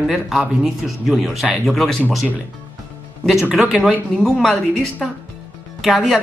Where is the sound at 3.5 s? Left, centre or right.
Centre.